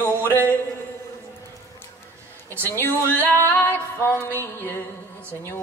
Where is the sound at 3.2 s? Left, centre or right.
Right.